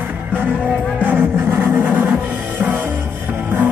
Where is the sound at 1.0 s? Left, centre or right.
Right.